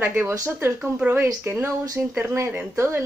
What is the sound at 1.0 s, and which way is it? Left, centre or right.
Speech, centre.